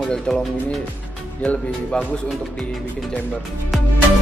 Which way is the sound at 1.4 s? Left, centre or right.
Left.